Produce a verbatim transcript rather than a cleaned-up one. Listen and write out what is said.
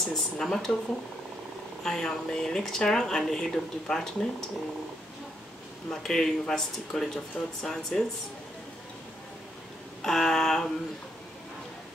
Is Namatovu. I am a lecturer and the head of department in Makerere University College of Health Sciences. Um,